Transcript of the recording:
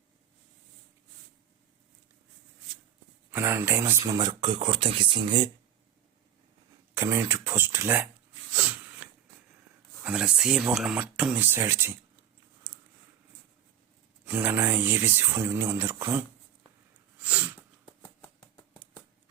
ஆனால் டைமண்ட்ஸ் மெம்பருக்கு கொடுத்த கெஸ்ஸிங்கு கம்யூனிட்டி போஸ்ட்டில் அதில் சி போர்டில் மட்டும் மிஸ் ஆகிடுச்சு. இல்லைன்னா ABC full winning வந்திருக்கும்.